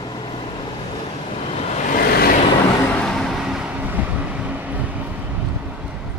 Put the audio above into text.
(no speech)